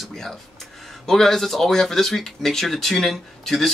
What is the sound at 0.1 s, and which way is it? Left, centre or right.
Speech, centre.